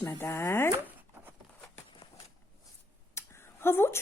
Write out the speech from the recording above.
Havuç.